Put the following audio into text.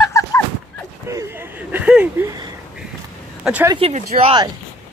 I'm trying to keep it dry.